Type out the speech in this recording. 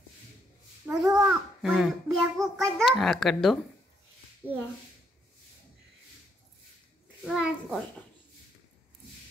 બધું ભેગું કરી દો. હા, કરી દો. એ.